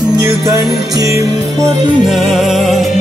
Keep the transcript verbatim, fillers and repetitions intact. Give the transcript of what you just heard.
Như cánh chim khuất ngàn.